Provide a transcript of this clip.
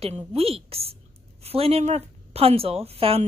In weeks, Flynn and Rapunzel found